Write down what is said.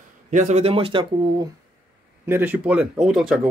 Ia să vedem ăștia cu miere și polen. Uite-l ce.